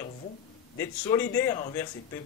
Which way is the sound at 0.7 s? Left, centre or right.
Centre.